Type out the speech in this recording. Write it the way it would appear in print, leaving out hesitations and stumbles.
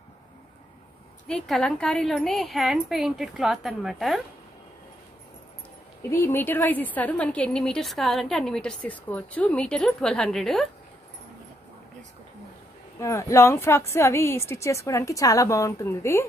ఇది కలంకారీలోనే hand painted cloth అన్నమాట. ఇది మీటర్ వైజ్ ఇస్తారు, మనకి ఎన్ని మీటర్స్ కావాలంటే అన్ని మీటర్స్ తీసుకోవచ్చు. Metre 1200. Long frocks అవి స్టిచ్ చేసుకోవడానికి చాలా బాగుంటుంది ఇది.